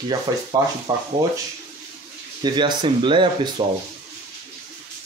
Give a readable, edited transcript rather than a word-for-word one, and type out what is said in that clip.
Que já faz parte do pacote. TV Assembleia, pessoal.